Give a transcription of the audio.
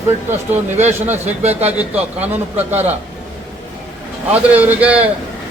ಫೀಟ್ನಷ್ಟು ನಿವೇಶನ ಸಿಗಬೇಕಾಗಿತ್ತು ಕಾನೂನು ಪ್ರಕಾರ. ಆದರೆ ಇವರಿಗೆ